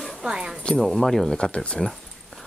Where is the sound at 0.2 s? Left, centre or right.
Centre.